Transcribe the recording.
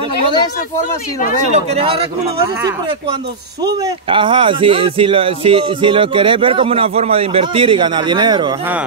Yo de esa forma sí lo veo. Si lo querés agarrar como negocio, sí, porque cuando sube. Ajá, si lo querés ver como una forma de invertir y ganar dinero, ajá.